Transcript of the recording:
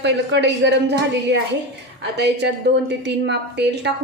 पहिलं कढई गरम झालेली आहे. आता याच्यात 2 ते 3 माप तेल टाकून.